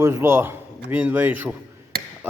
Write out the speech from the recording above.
Повезло, він вийшов.